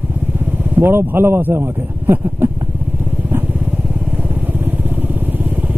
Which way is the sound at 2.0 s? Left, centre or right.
Right.